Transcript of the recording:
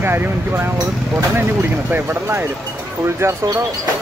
കാര്യം എനിക്ക് പറയാനുള്ളത്, ഉടനെ തന്നെ കുടിക്കണം. ഇപ്പോൾ എവിടെ നിന്നായാലും full jar soda.